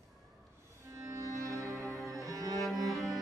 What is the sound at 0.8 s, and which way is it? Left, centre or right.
Music, right.